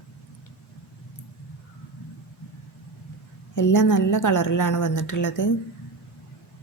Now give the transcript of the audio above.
എല്ലാം നല്ല കളറിലാണ് വന്നിട്ടുള്ളത്.